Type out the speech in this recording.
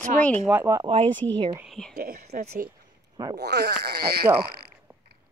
It's raining. Why is he here? Okay, let's see. All right, go.